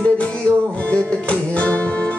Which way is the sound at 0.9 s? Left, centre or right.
Left.